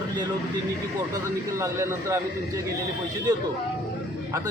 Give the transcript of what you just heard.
लिहिलं होतं त्यांनी की कोर्टाचा निकाल लागल्यानंतर आम्ही तुमचे गेलेले पैसे देतो. आता.